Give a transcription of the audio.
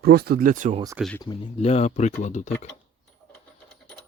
Просто для цього, скажіть мені, для прикладу, так?